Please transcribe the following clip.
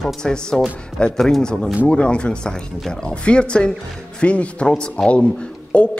Prozessor drin, sondern nur in Anführungszeichen der A14. Finde ich trotz allem okay.